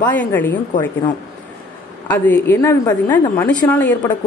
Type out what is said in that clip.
அபாயங்களையும் குறைக்கணும். அது என்ன அப்படின்னு பார்த்தீங்கன்னா, இந்த மனுஷனால் ஏற்படக்கூடிய